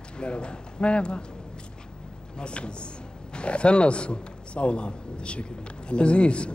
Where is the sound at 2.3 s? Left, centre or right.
Left.